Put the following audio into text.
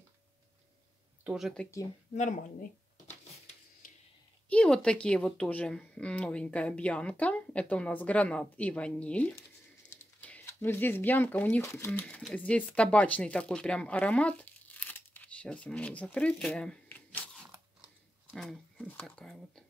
Тоже такие нормальные. И вот такие вот тоже новенькая Бьянка. Это у нас гранат и ваниль. Но здесь Бьянка, у них здесь табачный такой прям аромат. Сейчас оно закрытое. Вот такая вот.